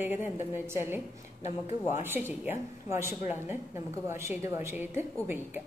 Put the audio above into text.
പ്രത്യേകത എന്തെന്ന് വെച്ചാൽ നമുക്ക് വാഷ് ചെയ്യാം, വാഷബിളാണ്. നമുക്ക് വാഷ് ചെയ്ത് വാഷ് ചെയ്ത് ഉപയോഗിക്കാം.